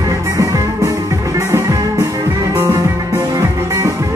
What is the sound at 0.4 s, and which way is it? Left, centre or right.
Music, right.